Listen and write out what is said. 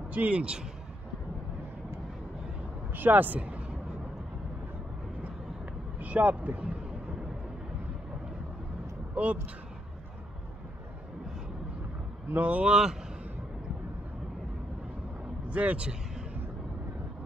5, 6, 7, 8, 9, 10.